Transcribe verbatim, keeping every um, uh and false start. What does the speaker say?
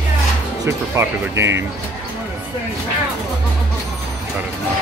Super popular game. Try to knock